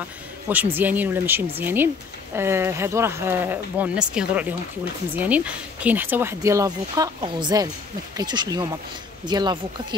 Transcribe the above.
واش مزيانين ولا ماشي مزيانين. هادو راه bon الناس كيهضروا عليهم كيقول لك مزيانين. كاين حتى واحد ديال l'avocat غزال ما لقيتوش اليوم ديال l'avocat.